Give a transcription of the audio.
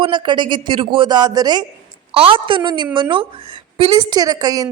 ಕಡೆಗೆ ತಿರುಗುವುದಾದರೆ ಆತನು ನಿಮ್ಮನ್ನು ಫಿಲಿಷ್ಟಿಯರ ಕೈಯಿಂದ.